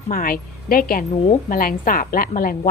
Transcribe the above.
มาย ได้แก่หนู แมลงสาบ และแมลงวัน